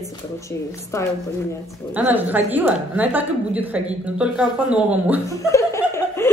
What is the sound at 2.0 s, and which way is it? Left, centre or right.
A woman's voice, centre.